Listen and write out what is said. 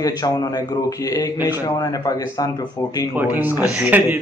अच्छा उन्होंने ग्रो किए। एक मैच में उन्होंने पाकिस्तान पे 14 गोल्स कर दिए।